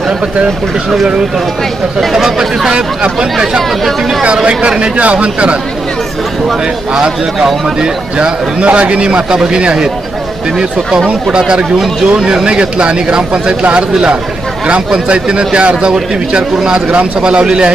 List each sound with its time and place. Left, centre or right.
2.0 s speech: centre
2.6 s speech: right
7.0 s speech: centre
8.6 s speech: right
15.0 s speech: right